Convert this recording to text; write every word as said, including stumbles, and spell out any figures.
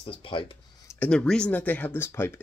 This pipe. And the reason that they have this pipe